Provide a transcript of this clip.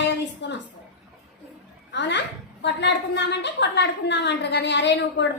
తీసుకొని వస్తారు. అవునా? కొట్లాడుకుందామంటే కొట్లాడుకుందాం అంటారు, కానీ అరే నువ్వు.